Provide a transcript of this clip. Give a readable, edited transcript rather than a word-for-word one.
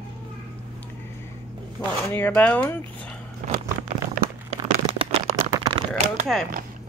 Want one of your bones? You're okay.